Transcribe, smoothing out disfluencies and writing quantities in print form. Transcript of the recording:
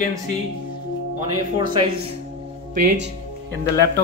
You can see on A4 size page in the laptop.